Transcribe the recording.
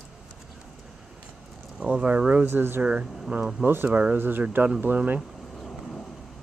All of our roses are, well, most of our roses are done blooming.